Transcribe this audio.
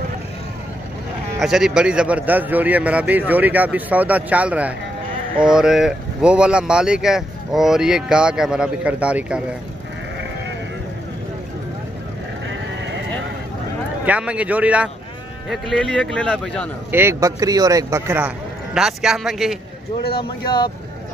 अच्छा जी, बड़ी ज़बरदस्त जोड़ी है मेरा भी। जोड़ी का अभी सौदा चल रहा है और वो वाला मालिक है और ये गाहक है मेरा भी, खरीदारी कर रहे हैं। क्या मंगे जोड़ी दा? एक ले ली, एक ले ला भाईजान। एक बकरी और एक बकरा। दस क्या मंगी? जोड़े दा मंगिया।